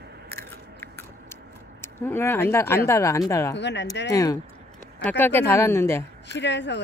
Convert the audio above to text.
안 달아, 안 달아. 그건 안 달아요. 응. 아까 꽤 달았는데. 싫어서.